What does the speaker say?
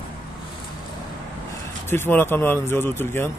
Telefon raqamlarimiz yozib o'tilgan.